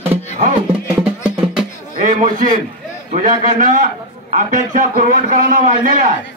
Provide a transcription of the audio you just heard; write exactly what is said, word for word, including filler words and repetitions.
हो. ए मोशीन, तुझ्याकडनं अपेक्षा कुरवटकरांना वाढलेल्या आहे.